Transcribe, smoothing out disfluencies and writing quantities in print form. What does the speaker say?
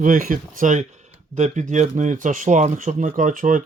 Вихід цей, де під'єднується шланг, щоб накачувати.